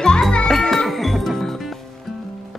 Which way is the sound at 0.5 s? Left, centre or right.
Centre.